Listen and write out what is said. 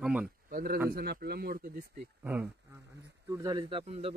अमन. 15 दिवसांनी आपल्याला मोडकं दिसते. आणि तूट झाली तर आपण.